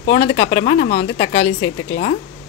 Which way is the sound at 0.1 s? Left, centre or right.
Left.